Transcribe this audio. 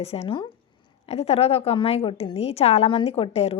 చేశాను. అయితే తర్వాత ఒక అమ్మాయి కొట్టింది, చాలామంది కొట్టారు.